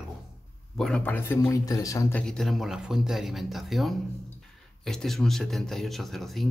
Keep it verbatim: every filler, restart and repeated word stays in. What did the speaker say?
Bueno, parece muy interesante. Aquí tenemos la fuente de alimentación. Este es un setenta y ocho cero cinco.